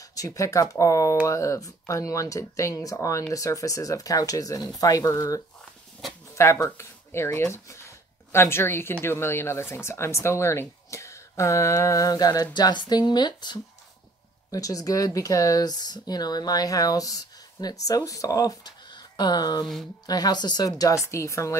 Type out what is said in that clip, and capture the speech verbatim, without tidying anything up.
to pick up all of unwanted things on the surfaces of couches and fiber fabric areas. I'm sure you can do a million other things. I'm still learning. Uh, got a dusting mitt, which is good because, you know, in my house, and it's so soft. Um, my house is so dusty from living.